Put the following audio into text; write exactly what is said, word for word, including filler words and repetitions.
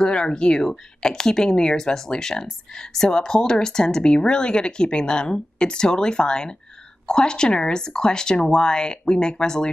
Good are you at keeping New Year's resolutions? So upholders tend to be really good at keeping them. It's totally fine. Questioners question why we make resolutions.